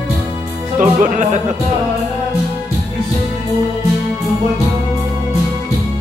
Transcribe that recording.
Tugon na. Lisod mo.